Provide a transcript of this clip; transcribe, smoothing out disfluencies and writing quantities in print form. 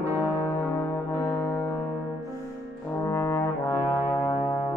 (no speech)